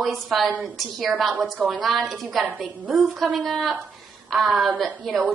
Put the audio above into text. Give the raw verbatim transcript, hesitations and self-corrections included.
Always fun to hear about what's going on. If you've got a big move coming up, um, you know,